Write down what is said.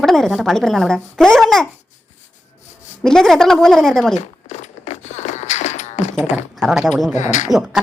പെട്ടെന്ന് കയറി. പള്ളി പെരുന്നാൾ അവിടെ കയറി വന്നേ. വില്ലേജിൽ എത്ര എണ്ണം പോകുന്നില്ല നേരത്തെ മോടി. കയറി കിട കടമടക്കാൻ ഓടിയും കയറി കിടന്നു. അയ്യോ.